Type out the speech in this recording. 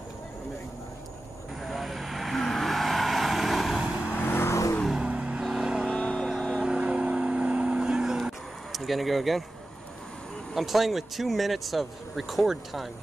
You gonna go again? I'm playing with 2 minutes of record time.